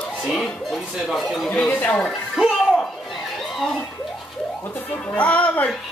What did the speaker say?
See? What do you say about killing ghosts? You didn't get that one. What the fuck? Ah, my.